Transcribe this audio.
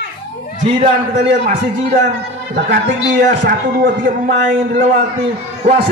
Jidan kita lihat masih Jidan. Kita katik dia 1 2 3 pemain dilewati. Wasit.